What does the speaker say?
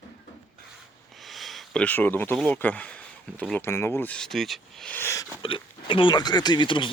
Прийшов я до мотоблока. Мотоблок у мене на вулиці стоїть. Блін, був накритий вітром.